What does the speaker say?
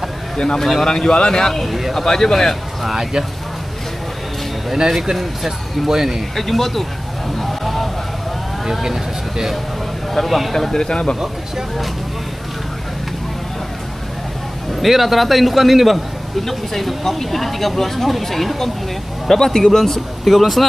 Yang namanya orang jualan ya. Iya. Apa aja Bang ya? Apa aja. Nah, ini kan size jumbo nih. Jumbo tuh. Iya, ini size gede. Taruh Bang, kita lihat dari sana Bang. Oke, siap. Ini rata-rata indukan ini Bang. Induk bisa induk. Kopi itu di 3 bulan setengah udah bisa induk Om sebenarnya. Berapa? 3 bulan, 3 bulan setengah.